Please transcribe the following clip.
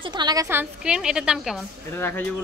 আচ্ছা, thanaka sunscreen, এটার দাম কেমন? এটা রাখা যাবে।